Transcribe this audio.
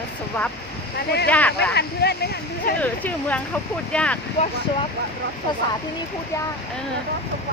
สวับพูดยากว่ะ ไม่ทันเพื่อนไม่ทันเพื่อน ชื่อเมืองเขาพูดยาก วอชวับภาษาที่นี่พูดยาก เออ